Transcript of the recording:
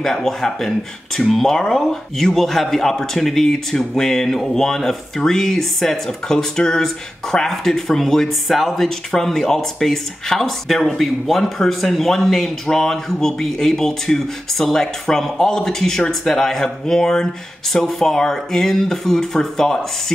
That will happen tomorrow. You will have the opportunity to win one of 3 sets of coasters crafted from wood salvaged from the Altspace house. There will be one person, one name drawn, who will be able to select from all of the t-shirts that I have worn so far in the Food for Thought